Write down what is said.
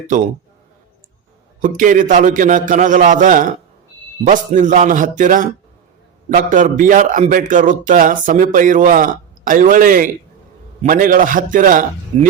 ಹುಕ್ಕೇರಿ ತಾಲೂಕಿನ ಕನಗಲಾದ ಬಸ್ ನಿಲ್ದಾಣ ಹತ್ತಿರ, doctor BR Ambedkar ವೃತ್ತ ಸಮೀಪ ಇರುವ ಐಹೊಳೆ ಮನೆಗಳ ಹತ್ತಿರ.